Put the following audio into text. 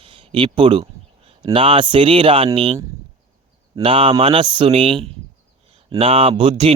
ఇప్పుడు నా శరీరాన్ని, నా మనస్సుని, నా బుద్ధిని.